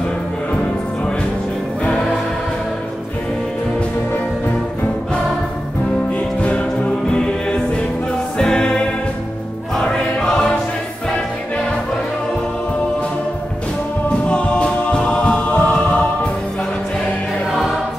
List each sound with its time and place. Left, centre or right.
1.8 s music: centre
6.1 s music: left
9.8 s choir: centre
14.0 s choir: centre